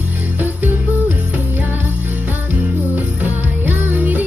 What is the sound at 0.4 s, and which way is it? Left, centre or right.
Music, right.